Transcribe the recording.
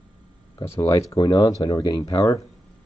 Got some lights going on, so I know we're getting power.